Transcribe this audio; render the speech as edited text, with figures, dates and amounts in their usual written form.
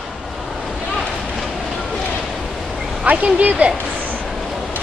I can do this.